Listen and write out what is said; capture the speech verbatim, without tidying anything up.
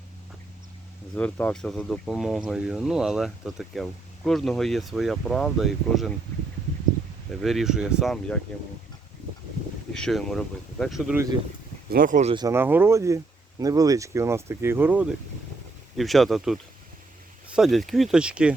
Звертався за допомогою. Ну, але то таке. У кожного є своя правда, і кожен вирішує сам, як йому і що йому робити. Так що, друзі, знаходжуся на городі. Невеличкий у нас такий городик. Дівчата тут садять квіточки.